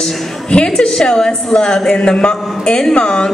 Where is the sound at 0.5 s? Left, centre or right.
Left.